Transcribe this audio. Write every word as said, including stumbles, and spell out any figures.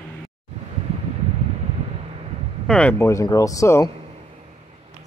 All right, boys and girls, so